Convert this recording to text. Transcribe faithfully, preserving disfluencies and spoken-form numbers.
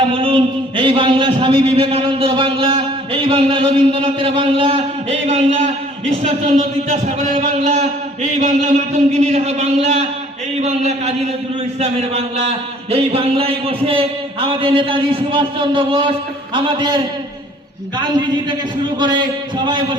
বলুন, এই বাংলা স্বামী বিবেকানন্দের বাংলা, এই বাংলা রবীন্দ্রনাথের বাংলা, এই বাংলা ঈশ্বরচন্দ্র বিদ্যাসাগরের বাংলা, এই বাংলা মাতঙ্গিনীর বাংলা, এই বাংলা কাজী নজরুল ইসলামের বাংলা। এই বাংলায় বসে আমাদের নেতাজি সুভাষচন্দ্র বোস, আমাদের গান্ধীজি থেকে শুরু করে সবাই বসে।